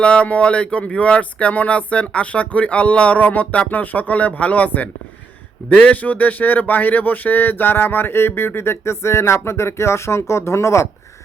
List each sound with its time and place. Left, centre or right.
0.0 s speech: centre; by 10.8 s left